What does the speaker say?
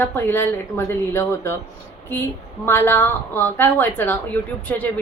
पहिल्या लेटमध्ये लिहिलं होतं की मला काय व्हायचं ना, यूट्यूबचे जे.